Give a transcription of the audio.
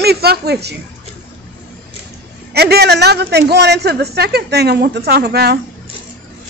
Me fuck with you. And then another thing, going into the second thing I want to talk about.